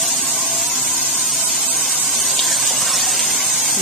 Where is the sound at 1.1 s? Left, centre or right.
Centre.